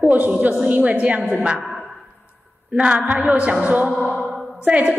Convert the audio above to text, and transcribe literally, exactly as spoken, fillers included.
或许就是因为这样子吧。那他又想说，在这个。